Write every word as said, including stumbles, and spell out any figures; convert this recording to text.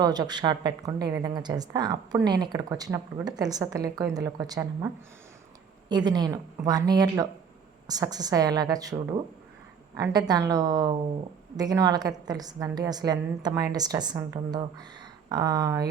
రోజు ఒక షార్ట్ పెట్టుకుంటే ఈ విధంగా చేస్తా. అప్పుడు నేను ఇక్కడికి వచ్చినప్పుడు కూడా తెలుసో తెలియకో ఇందులోకి వచ్చానమ్మా. ఇది నేను వన్ ఇయర్లో సక్సెస్ అయ్యేలాగా చూడు అంటే దానిలో దిగిన వాళ్ళకైతే తెలుస్తుందండి అసలు ఎంత మైండ్ స్ట్రెస్ ఉంటుందో.